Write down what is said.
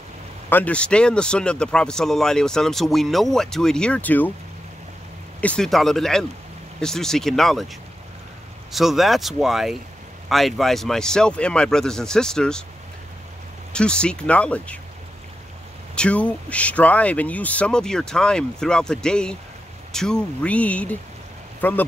understand the Sunnah of the Prophet ﷺ so we know what to adhere to, is through talab al-ilm, is through seeking knowledge. So that's why I advise myself and my brothers and sisters to seek knowledge, to strive and use some of your time throughout the day to read from the